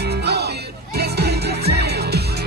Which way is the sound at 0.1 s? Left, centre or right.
Right.